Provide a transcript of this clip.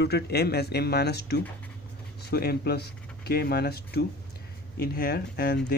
M as m minus 2, so m plus k minus 2 in here, and then.